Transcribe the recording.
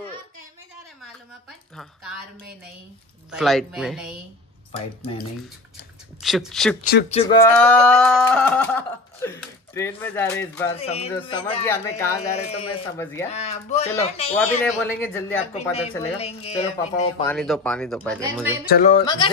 कहीं में जा रहे मालूम अपन? हाँ। कार में नहीं, फ्लाइट में नहीं, फ्लाइट में नहीं, चुक चुक चुक चुक, ट्रेन में जा रहे हैं इस बार। समझ गया मैं कहाँ जा रहे तो मैं समझ गया। हाँ, चलो वो अभी नहीं बोलेंगे, जल्दी आपको पता चलेगा। चलो पापा वो पानी दो, पानी दो पहले मुझे। चलो।